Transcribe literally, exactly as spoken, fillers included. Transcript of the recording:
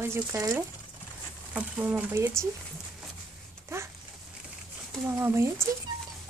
Jucărele? Am pupat mama băieții? Da? Am pupat mama băieții?